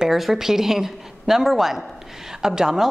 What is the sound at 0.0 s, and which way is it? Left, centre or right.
A woman's voice, centre.